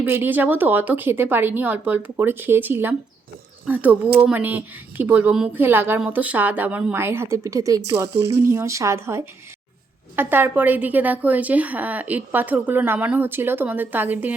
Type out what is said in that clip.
বেরিয়ে যাব তো অত খেতে পারিনি, অল্প অল্প করে খেয়েছিলাম, তবুও মানে কি বলবো, মুখে লাগার মতো স্বাদ। আমার মায়ের হাতে পিঠে তো একটু অতুলনীয় স্বাদ হয়। আর তারপর এইদিকে দেখো এই যে ইট পাথরগুলো নামানো হচ্ছিলো, তোমাদের তো আগের দিন।